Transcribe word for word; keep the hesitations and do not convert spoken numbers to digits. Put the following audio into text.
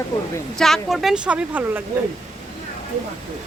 করবেন। যা করবেন সবই ভালো লাগবে।